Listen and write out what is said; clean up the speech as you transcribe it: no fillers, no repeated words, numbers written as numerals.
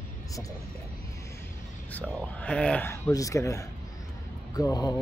Something like that. So we're just gonna go home.